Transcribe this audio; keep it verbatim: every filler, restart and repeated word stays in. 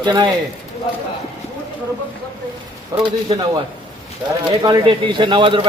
नाही, बरोबर. तीनशे नव्वद. हे क्वालिटी तीनशे नव्वद रुपये.